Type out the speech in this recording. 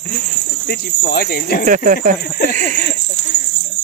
Twb tsis pom tseem ntseeg.